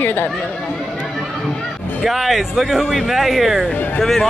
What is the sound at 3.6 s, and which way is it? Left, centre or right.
Speech, left.